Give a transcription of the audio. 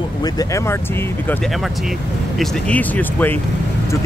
With the MRT, because the MRT is the easiest way to